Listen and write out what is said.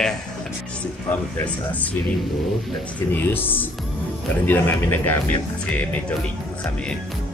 There's a swimming pool that you can use. Pero hindi lang namin nagamit kasi medyo late na kami.